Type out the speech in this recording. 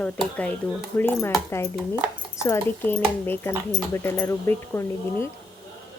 ಸೌತೆಕಾಯ್ದು ಹುಳಿ ಮಾಡ್ತಾಯಿದ್ದೀನಿ. ಸೊ ಅದಕ್ಕೆ ಏನೇನು ಬೇಕಂತ ಹೇಳ್ಬಿಟ್ಟೆಲ್ಲ ರುಬ್ಬಿಟ್ಕೊಂಡಿದ್ದೀನಿ.